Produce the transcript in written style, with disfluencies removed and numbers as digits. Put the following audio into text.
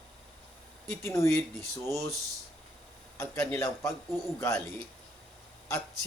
Itinuwid ni Jesus ang kanilang pag-uugali at